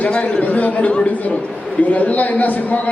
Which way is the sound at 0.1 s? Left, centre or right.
Left.